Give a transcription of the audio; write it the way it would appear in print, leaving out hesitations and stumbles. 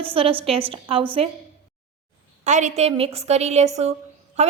સરસ ટેસ્ટ આવશે. આ રીતે મિક્સ કરી લેશું. હવે.